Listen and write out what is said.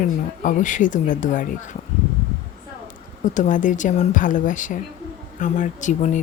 জন্য অবশ্যই তোমরা দোয়া রেখো। ও তোমাদের যেমন ভালোবাসার, আমার জীবনের।